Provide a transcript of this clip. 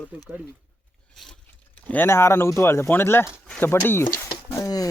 એને હારાને ઉતવાળ છે. પોણે એટલે કે પટી ગયું. એ.